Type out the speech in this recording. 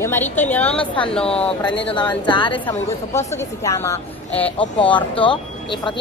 Mio marito e mia mamma stanno prendendo da mangiare, siamo in questo posto che si chiama Oporto e praticamente.